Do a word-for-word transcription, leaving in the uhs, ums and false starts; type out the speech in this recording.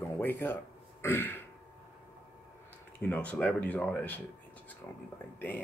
Gonna wake up. You know, celebrities, all that shit. They just gonna be like, damn.